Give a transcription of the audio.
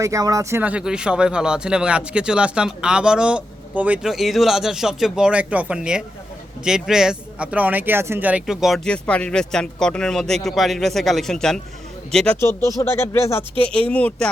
সবাই কেমন আছেন? আশা করি সবাই ভালো আছেন। এবং আজকে চলে আসলাম আবারও পবিত্র ঈদুল আজহার সবচেয়ে বড় একটা অফার নিয়ে। যে ড্রেস আপনারা অনেকে আছেন যারা একটু gorgeous party dress চান, কটনের মধ্যে একটু পার্টি ড্রেসের কালেকশন চান, যেটা 1400 টাকার ড্রেস আজকে এই মুহূর্তে।